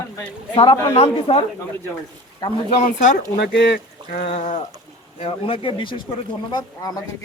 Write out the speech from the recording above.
Sir, আপনার নাম কি স্যার? কামরুজ্জামান স্যার। ওনাকে বিশেষ করে ধন্যবাদ আমাদেরকে।